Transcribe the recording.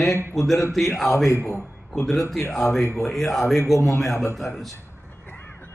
કુદરતી આવેગો, કુદરતી આવેગો, એ આવેગોમાં મેં આ બતાવ્યું છે.